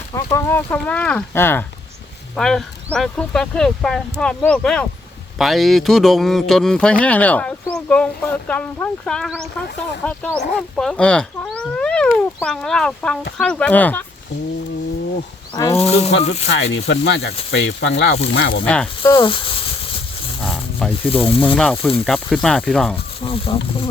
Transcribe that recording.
เขาก็ง้อเข้ามา ไปทุกประเทศไปรอบโลกแล้ว ไปธุดงค์จนพอแห้งแล้ว ไปสู้โกงไปกำพรรษาให้เขาเจ้าเขาเจ้าม่วนเปิด เออ ฟังเล่าฟังไทยไปหมดละ โอ้ ไป คือคนสุดท้ายนี่เพิ่นมาจากไปฟังเล่าวเพิ่งมาบ่แม่ อ่า เออ ไปธุดงค์เมืองลาวพึ่งกลับขึ้นมาพี่น้อง ขอบคุณ